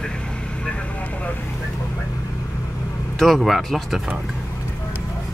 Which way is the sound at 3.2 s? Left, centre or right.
Centre.